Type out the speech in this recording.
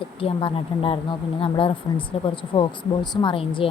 Set ചെയ്യാൻ പറഞ്ഞിട്ടുണ്ടായിരുന്നു. പിന്നെ നമ്മുടെ റെഫറൻസിൽ കുറച്ച് ഫോക്സ് ബോൾസും അറേഞ്ച് ചെയ്യാൻ.